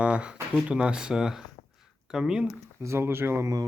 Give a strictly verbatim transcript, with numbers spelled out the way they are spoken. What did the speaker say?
Тут у нас е, камін, заложили ми.